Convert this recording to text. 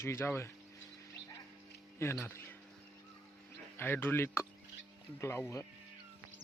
Switch આવે એનાથી hydraulic plough હે.